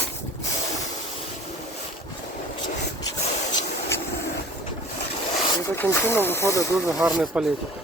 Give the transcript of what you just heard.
І таким чином виходить дуже гарний палетик.